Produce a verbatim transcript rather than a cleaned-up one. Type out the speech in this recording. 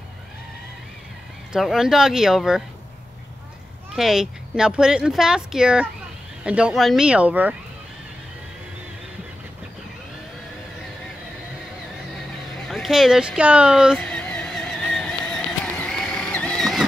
Don't run doggy over. Okay, now put it in fast gear and don't run me over. Okay, there she goes.